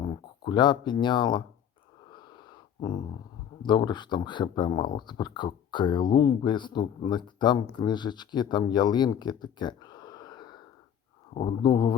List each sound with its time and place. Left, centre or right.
0.0 s speech: centre
2.0 s a sound: centre
3.6 s speech: centre